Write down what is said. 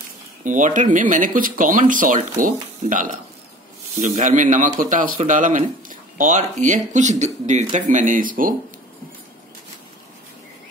Water में मैंने कुछ कॉमन सॉल्ट को डाला, जो घर में नमक होता है उसको डाला मैंने, और यह कुछ देर तक मैंने इसको।